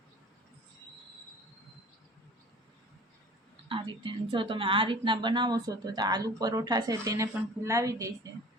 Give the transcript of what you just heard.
આ રીતે જો તમે આ રીતના બનાવો છો તો આલુ પરોઠા છે તેને પણ ફૂલાવી દેશે.